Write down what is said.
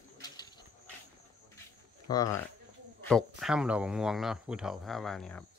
ก็ตกห้ำดอกบักม่วงเนาะ ผู้เฒ่าพาว่าเนี่ยครับ